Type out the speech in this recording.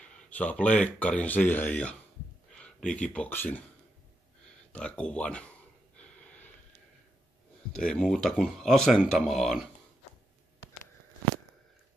Saa pleikkarin siihen ja digiboksin tai kuvan. Ei muuta kuin asentamaan.